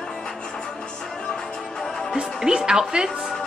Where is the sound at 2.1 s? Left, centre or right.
Centre.